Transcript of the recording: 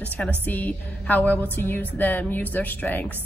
Just kind of see how we're able to use them, use their strengths.